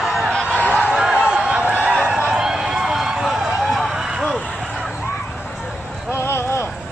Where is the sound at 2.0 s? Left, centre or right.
Right.